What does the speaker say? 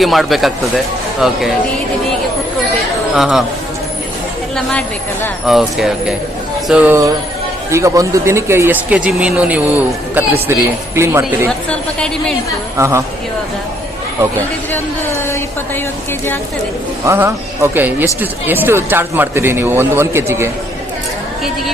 ಮಾಡಬೇಕಾಗ್ತದೆ. ಓಕೆ. ಇಡೀ ದಿನ ಹೀಗೆ ಕೂತ್ಕೊಳ್ಬೇಕು. ಹಾಂ ಹಾಂ ಎಲ್ಲ ಮಾಡ್ಬೇಕಲ್ಲ. Okay okay so ಈಗ ಒಂದು ದಿನಕ್ಕೆ ಎಷ್ಟು ಕೆಜಿ ಮೀನು ನೀವು ಕತ್ತರಿಸ್ತೀರಿ, ಕ್ಲೀನ್ ಮಾಡ್ತೀರಿ? ಇವತ್ತು ಸ್ವಲ್ಪ ಕಡಿಮೆ ಉಂಟು. ಹಾಂ ಹಾಂ ಇವಾಗ. ಇಲ್ಲದಿದ್ರೆ ಒಂದು 20-50 ಕೆಜಿ ಆಗ್ತದೆ. ಹಾಂ ಹಾಂ ಓಕೆ. ಎಷ್ಟು ಎಷ್ಟು ಚಾರ್ಜ್ ಮಾಡ್ತೀರಿ ನೀವು ಒಂದು ಕೆಜಿಗೆ? ಕೆಜಿಗೆ.